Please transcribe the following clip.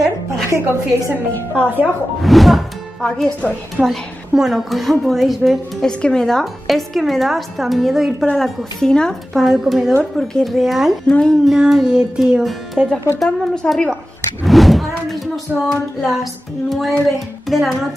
Para que confiéis en mí. Hacia abajo. Aquí estoy, vale. Bueno, como podéis ver, es que me da hasta miedo ir para la cocina, para el comedor, porque real no hay nadie, tío. Teletransportándonos arriba. Ahora mismo son las 9 de la noche.